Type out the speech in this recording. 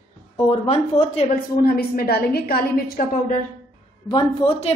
और 1/4 टेबलस्पून हम इसमें डालेंगे काली मिर्च का पाउडर। 1/4।